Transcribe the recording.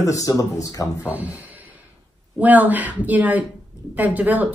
Do the syllables come from? Well, you know, they've developed.